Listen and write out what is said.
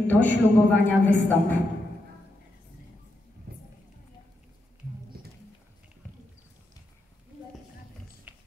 Do ślubowania wystąp.